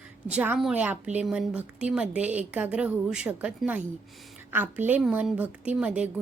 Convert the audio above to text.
ज्यामुळे आपले मन भक्तीमध्ये एकाग्र होऊ शकत नाही. आपले मन भक्तीमध्ये.